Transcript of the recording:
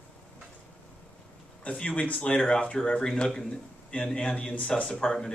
A few weeks later, after every nook in Andy and Seth's apartment